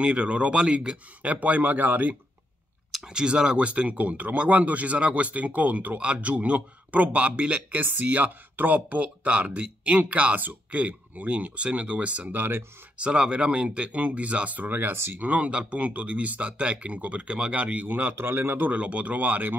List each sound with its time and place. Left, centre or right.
0.0 s speech: right
3.1 s speech: right
6.2 s speech: right
7.8 s speech: right
12.3 s speech: right
12.9 s speech: right
15.1 s speech: right
18.1 s a man's voice: right
18.7 s speech: right